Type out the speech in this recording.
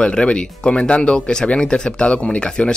El Reverie, comentando que se habían interceptado comunicaciones.